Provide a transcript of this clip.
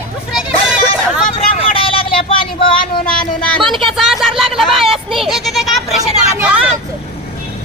कमरा मोडायला लागल्या पाणी आणून आणून आणून. मणक्याचा आजार लागला बायासनी. देते ते का ऑपरेशनाला?